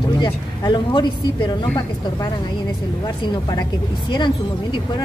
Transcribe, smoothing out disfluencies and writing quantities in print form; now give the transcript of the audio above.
A lo mejor y sí, pero no para que estorbaran ahí en ese lugar, sino para que hicieran su movimiento y fueran.